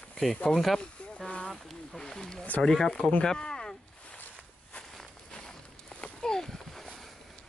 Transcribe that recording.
โอเคขอบคุณครับ ครับขอบคุณ สวัสดีครับขอบคุณครับ ค่ะ